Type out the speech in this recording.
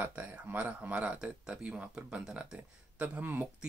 आता है, हमारा हमारा आता है, तभी वहाँ पर बंधन आते हैं, तब हम मुक्ति।